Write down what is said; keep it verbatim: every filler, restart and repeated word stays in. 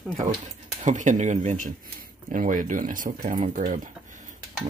That would, that would be a new invention and way of doing this. Okay, I'm gonna grab, I'm